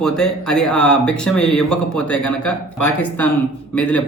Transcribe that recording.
పోతే అది ఆ భిక్షం ఇవ్వకపోతే గనక పాకిస్తాన్ మీదలే.